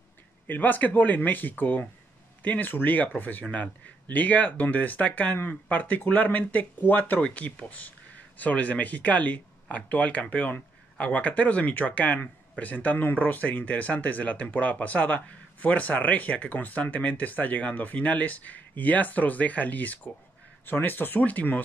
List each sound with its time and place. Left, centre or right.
0.5 s speech: left